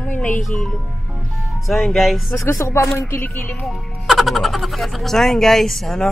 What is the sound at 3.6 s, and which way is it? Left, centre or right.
Speech, centre.